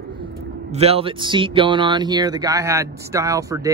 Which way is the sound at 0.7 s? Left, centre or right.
Right.